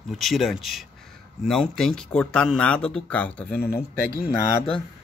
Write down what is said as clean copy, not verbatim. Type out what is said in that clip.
No tirante. Não tem que cortar nada do carro, tá vendo? Não pegue em nada.